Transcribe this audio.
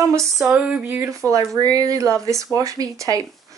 One was so beautiful. I really love this washi tape.